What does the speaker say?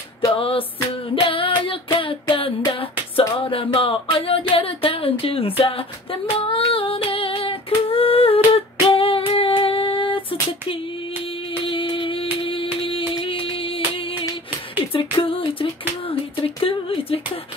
どうすりゃよかったんだ。空も泳げる単純さ。でもね、来るって素敵。 It's be cool, it's be cool, it's be cool, it's be cool.